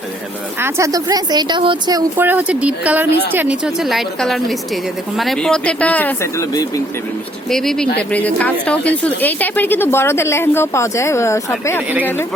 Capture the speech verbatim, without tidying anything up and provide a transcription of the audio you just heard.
আচ্ছা, তো ফ্রেন্ডস, এটা হচ্ছে উপরে হচ্ছে ডিপ কালার মিষ্টি আর নিচে হচ্ছে লাইট কালার মিষ্টি। এই যে দেখুন, মানে প্রত্যেকটা সাইড হলো বেবি পিঙ্ক টাইপের মিষ্টি। বেবি পিঙ্ক টাইপের। এই যে কাজটাও কিন্তু শুধু এই টাইপের কিন্তু বড়দের লেহেঙ্গাও পাওয়া যায় শপে। আপনি এটা কিন্তু।